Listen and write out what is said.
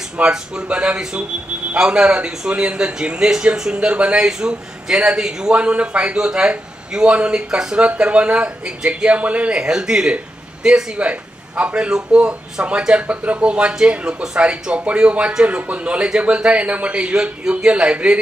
Smart school બનાવીશું. આવનારા દિવસોની અંદર જિમ્નેશિયમ સુંદર બનાવીશું, જેનાથી યુવાનોને ફાયદો થાય, યુવાનોની કસરત કરવાના એક જગ્યા મળે અને હેલ્ધી રહે. તે સિવાય આપણે લોકો સમાચાર પત્રકો વાંચે, લોકો સારી ચોપડીઓ વાંચે, લોકો નોલેજેબલ થાય એના માટે યોગ્ય લાઇબ્રેરી.